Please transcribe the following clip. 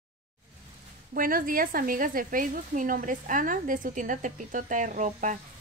Buenos días, amigas de Facebook, mi nombre es Ana de su tienda Tepito Trae Ropa.